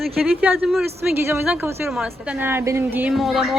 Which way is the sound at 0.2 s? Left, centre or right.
Centre.